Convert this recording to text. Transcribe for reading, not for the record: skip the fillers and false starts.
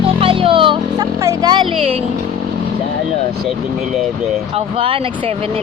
Po kayo? Saan kayo galing? Sa ano, 7-Eleven. Aba, nag 7.